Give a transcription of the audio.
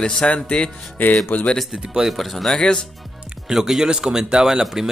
Interesante pues ver este tipo de personajes. Lo que yo les comentaba en la primera.